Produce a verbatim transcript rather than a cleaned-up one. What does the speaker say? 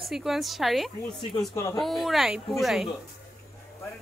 Sequence sari, ফুল sequence করা থাকবে, পুরাই পুরাই।